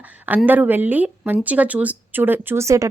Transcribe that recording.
అందరూ వెళ్ళి మంచిగా చూసేటట్టు.